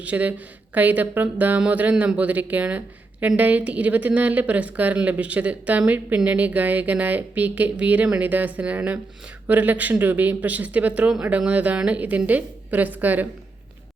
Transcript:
ലഭിച്ചത് കൈതപ്രം ദാമോദരൻ നമ്പൂതിരിക്കാണ്. 2024-ലെ പുരസ്കാരം ലഭിച്ചത് തമിഴ് പിന്നണി ഗായകനായ PK വീരമണിദാസിനാണ്. 1 ലക്ഷം രൂപയും പ്രശസ്തിപത്രവും അടങ്ങുന്നതാണ് ഇതിന്റെ പുരസ്കാരം.